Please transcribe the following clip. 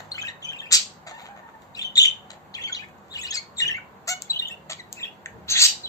(no speech)